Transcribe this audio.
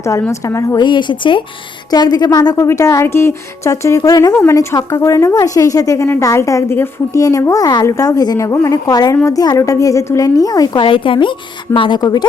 তো অলমোস্ট আমার হয়েই এসেছে। তো একদিকে বাঁধাকপিটা আর কি চচ্চড়ি করে নেবো, মানে ছক্কা করে নেবো, আর সেই সাথে এখানে ডালটা একদিকে ফুটিয়ে নেবো আর আলুটাও ভেজে নেবো। মানে কড়াইয়ের মধ্যে আলুটা ভেজে তুলে নিয়ে ওই কড়াইতে আমি বাঁধাকপিটা